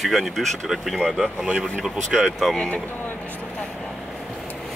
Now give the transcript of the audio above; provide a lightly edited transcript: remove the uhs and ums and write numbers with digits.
Нифига не дышит, я так понимаю, да? Оно не пропускает там. Я так думаю, что так, да.